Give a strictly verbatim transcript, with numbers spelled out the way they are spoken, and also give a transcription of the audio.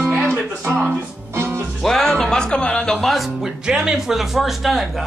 Ad-lib the song. Just, just, just Well, nomás, como- nomás, we're jamming for the first time, guys.